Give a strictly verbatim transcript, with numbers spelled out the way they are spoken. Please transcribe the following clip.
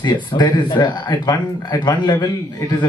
Yes, there is uh, at one at one level it is a.